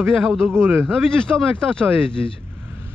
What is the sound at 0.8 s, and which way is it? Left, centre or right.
Speech, centre.